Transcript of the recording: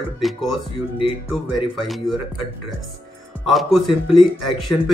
Because you need to verify your address. आपको simply action पे।